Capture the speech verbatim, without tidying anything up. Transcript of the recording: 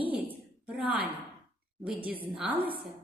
Праля. Ви дізналися?